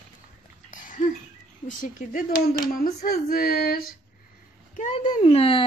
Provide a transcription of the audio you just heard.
Bu şekilde dondurmamız hazır. Gördün mü?